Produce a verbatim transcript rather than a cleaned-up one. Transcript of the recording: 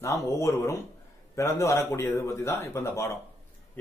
நாம் ஒவ்வொருவரும் பிறந்து வரக்கூடியது பத்தி தான் இப்ப இந்த பாடம்.